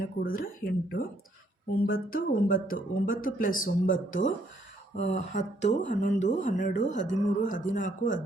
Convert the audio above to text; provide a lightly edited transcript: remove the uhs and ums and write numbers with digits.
ಕೂಡಿದ್ರೆ 8, 9, 9, 9 plus 9 10, 11, 12, 13, 14.